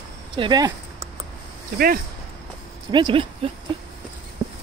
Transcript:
这边，这边，这边，这边，对。